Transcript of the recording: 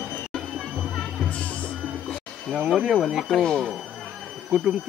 Ngangore भनेको कुटुम।